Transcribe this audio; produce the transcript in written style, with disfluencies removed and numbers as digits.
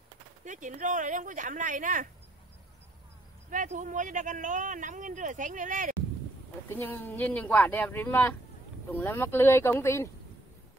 Chứ chín rồi đấy không có dám lại nè. Về thu mua cho được gần lô 5.500 xanh lên lên. Thế nhưng nhìn những quả đẹp rồi mà đúng là mắc lười công tin.